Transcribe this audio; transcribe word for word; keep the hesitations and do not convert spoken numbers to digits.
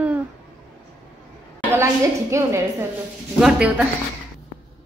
लागि चाहिँ ठिकै हुने रहेछ। लु गरिदेऊ त।